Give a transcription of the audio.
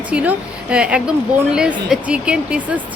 ছিল, একদম boneless chicken pieces.